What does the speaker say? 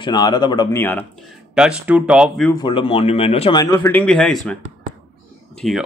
Option आ रहा था but अब नहीं आ रहा। Touch to top view folder monument, अच्छा मैनुअल फील्डिंग भी है इसमें, ठीक है।